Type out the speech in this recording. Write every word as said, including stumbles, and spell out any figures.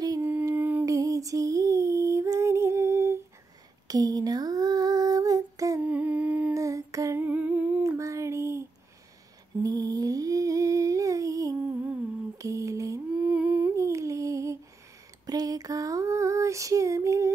ജീവനിൽ കിനാവ് തന്ന കൺമണി നീയില്ല എങ്കിലെന്നിലെ പ്രകാശമില്ല.